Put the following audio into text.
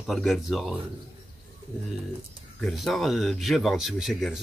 Xaṭer gerrzeɣ, lǧabeɣ-d swayes gerrzeɣ.